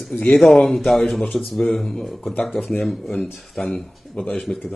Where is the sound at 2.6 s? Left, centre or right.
Centre.